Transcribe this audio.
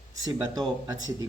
Si Bato at si